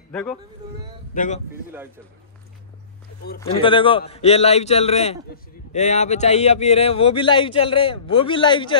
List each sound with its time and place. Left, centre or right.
0.1 s speech: centre
1.1 s a man's voice: left
3.3 s a man's voice: centre